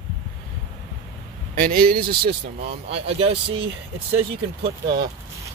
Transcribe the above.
And it is a system. I gotta see, it says you can put